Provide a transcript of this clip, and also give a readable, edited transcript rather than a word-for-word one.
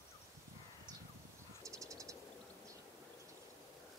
(no speech)